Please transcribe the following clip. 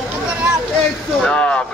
No.